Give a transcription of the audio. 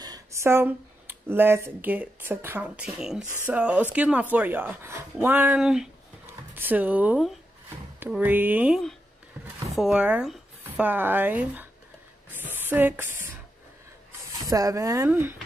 So let's get to counting. So excuse my floor, y'all. 1, 2, 3, 4, 5, 6, 7.